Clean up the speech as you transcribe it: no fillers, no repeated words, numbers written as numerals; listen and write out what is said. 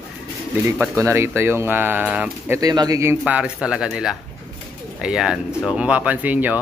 Nilipat ko na rito yung ito yung magiging pares talaga nila. Ayan. So kung mapapansin nyo,